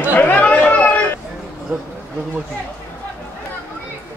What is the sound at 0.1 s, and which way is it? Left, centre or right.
Chatter, left.